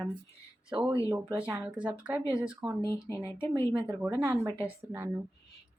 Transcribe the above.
So ఈ లోపల ఛానల్కి సబ్స్క్రైబ్ చేసేసుకోండి. నేనైతే మీల్ మేకర్ కూడా నానబెట్టేస్తున్నాను.